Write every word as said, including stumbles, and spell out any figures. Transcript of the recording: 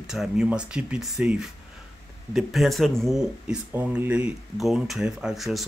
Time. You must keep it safe. The person who is only going to have access.